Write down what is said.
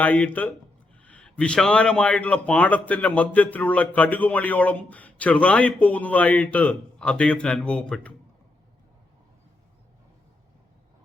ആയിട്ട് വിശാലമായിട്ടുള്ള പാടത്തിന്റെ മധ്യത്തിലുള്ള കടുകുമണിയോളം ചെറുതായി പോകുന്നതായിട്ട് അദ്ദേഹത്തിന് അനുഭവപ്പെട്ടു.